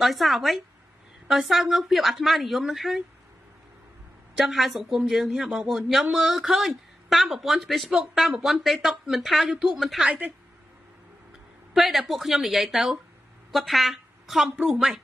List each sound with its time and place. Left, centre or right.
0.0 s speech: centre
4.4 s speech: centre
10.0 s a woman's voice: centre
11.7 s a woman's voice: centre